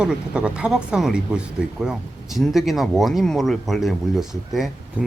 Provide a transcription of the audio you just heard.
를 타다가 타박상을 입을 수도 있고요. 진드기나 원인 모를 벌레에 물렸을 때 등.